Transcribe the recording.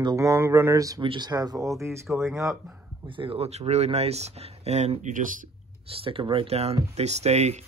The Longrunners, we just have all these going up. We think it looks really nice, and you just stick them right down. They stay.